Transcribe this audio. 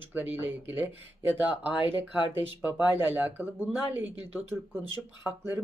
Çocuklarıyla ilgili ya da aile, kardeş, babayla alakalı, bunlarla ilgili de oturup konuşup haklarımı